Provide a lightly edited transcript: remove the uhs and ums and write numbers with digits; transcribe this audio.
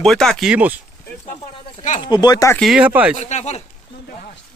O boi tá aqui, moço. O boi tá aqui, rapaz.